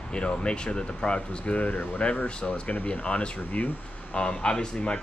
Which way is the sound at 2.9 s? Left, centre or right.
Left.